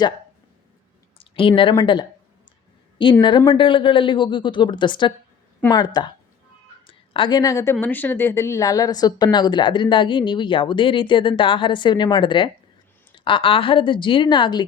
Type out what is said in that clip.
ಈ ನರಮಂಡಲ, ಈ ನರಮಂಡಲಗಳಲ್ಲಿ ಹೋಗಿ ಕೂತ್ಕೊಬಿಡುತ್ತೆ, ಸ್ಟ್ರಕ್ ಮಾಡ್ತಾ. ಆಗೇನಾಗುತ್ತೆ, ಮನುಷ್ಯನ ದೇಹದಲ್ಲಿ ಲಾಲಾರಸ ಉತ್ಪನ್ನ ಆಗೋದಿಲ್ಲ. ಅದರಿಂದಾಗಿ ನೀವು ಯಾವುದೇ ರೀತಿಯಾದಂಥ ಆಹಾರ ಸೇವನೆ ಮಾಡಿದ್ರೆ ಆ ಆಹಾರದ ಜೀರ್ಣ ಆಗಲಿಕ್ಕೆ.